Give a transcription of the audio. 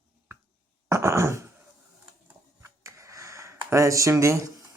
Evet, şimdi.